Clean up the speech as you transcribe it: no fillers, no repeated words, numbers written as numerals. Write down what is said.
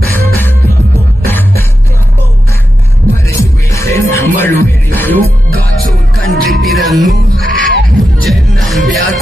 പരശുവേട്ടൻ മഴുവെറിഞ്ഞു, കാച്ചോർ കണ്ടിട്ടിറങ്ങു. Kunchan Nambiar.